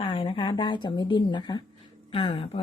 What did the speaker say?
ตายนะคะ ได้จะไม่ดิ้นนะคะ พอ